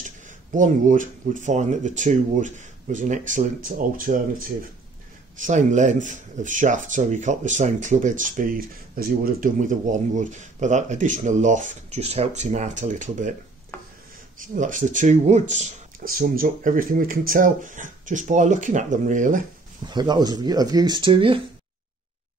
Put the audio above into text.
One wood would find that the 2 wood was an excellent alternative. Same length of shaft, so he got the same club head speed as he would have done with the 1 wood, but that additional loft just helps him out a little bit. So that's the 2 woods. That sums up everything we can tell just by looking at them, really. I hope that was of use to you.